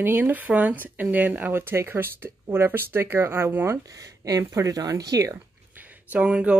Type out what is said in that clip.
In the front, and then I would take her whatever sticker I want and put it on here. So I'm going to go